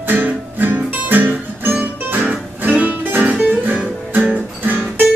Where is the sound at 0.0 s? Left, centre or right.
Right.